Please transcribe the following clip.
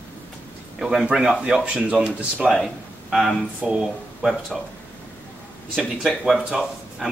It will then bring up the options on the display for Webtop. You simply click Webtop, and